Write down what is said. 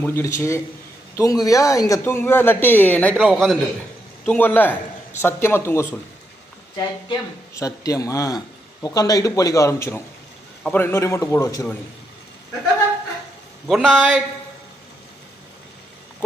முடிஞ்சிடுச்சு. தூங்குவியா? இங்கே தூங்குவியா, இல்லாட்டி நைட்டெல்லாம் உட்காந்துட்டு இருப்பேன்? தூங்குவல்ல? சத்தியமாக தூங்க சொல்லு. சத்தியம். சத்தியமா? உட்காந்தா இடுப்பு வலிக்க ஆரம்பிச்சிடும். அப்புறம் இன்னொரு ரிமோட்டு போட வச்சிருவேன் நீ. Good night.